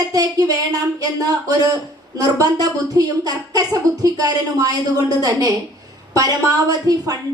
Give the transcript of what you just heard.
ത്തേക്ക് വേണം എന്ന് ഒരു നിർബന്ധ ബുദ്ധിയും കർക്കശ ബുദ്ധിക്കാരനുമായതുകൊണ്ട് തന്നെ പരമാവധി ഫണ്ട്.